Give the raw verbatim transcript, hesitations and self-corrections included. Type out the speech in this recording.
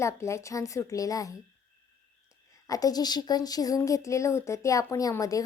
आपल्या छान सुटलेलं आहे. आता जे चिकन शिजून घेतलेलं होतं ते आपण यामध्ये.